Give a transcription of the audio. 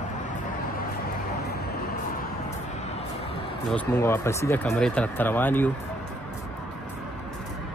نو اوس موږ واپسې د کمرې طرف ته روان یو.